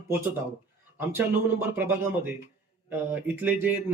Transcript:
पोहोचत आहोत. आमच्या 9 नंबर प्रभागामध्ये इथले जे